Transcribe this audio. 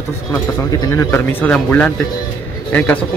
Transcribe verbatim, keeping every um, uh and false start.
Con las personas que tienen el permiso de ambulante. En el caso